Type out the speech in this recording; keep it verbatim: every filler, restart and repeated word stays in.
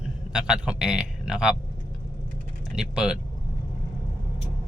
อาคารคอมแอร์นะครับ อันนี้เปิด